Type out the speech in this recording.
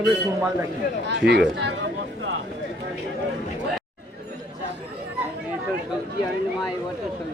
ঠিক আছে। সবজি।